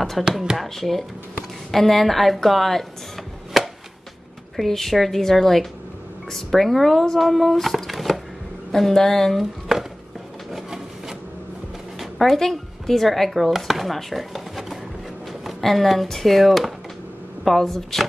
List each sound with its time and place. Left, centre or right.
0.2 s speech: centre
3.6 s chopping: centre
4.6 s a woman's voice: centre
9.4 s chopping: centre
10.5 s wood: centre
12.0 s speech: centre